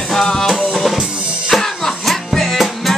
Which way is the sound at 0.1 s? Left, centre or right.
Centre.